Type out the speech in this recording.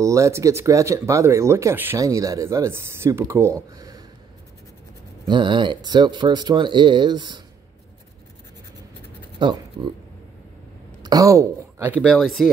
Let's get scratching. By the way, look how shiny that is. That is super cool. All right, so first one is... Oh, I can barely see